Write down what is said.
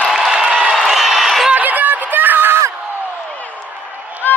Come on, get down, get down!